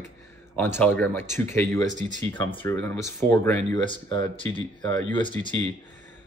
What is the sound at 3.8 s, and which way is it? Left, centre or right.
A man's voice, centre.